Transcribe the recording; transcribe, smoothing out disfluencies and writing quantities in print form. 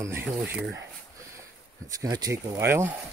On the hill here. It's going to take a while.